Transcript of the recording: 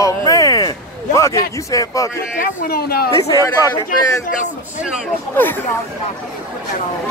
Oh man, fuck it. You said fuck it. That one on He said fuck it. Got some shit on.